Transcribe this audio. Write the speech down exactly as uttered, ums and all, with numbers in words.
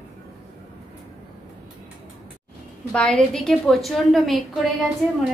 বাইরের দিকে প্রচন্ড মেঘ করে গেছে, মনে।